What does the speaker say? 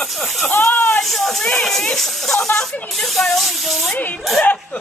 Oh, Jolene! How come you just got only Jolene?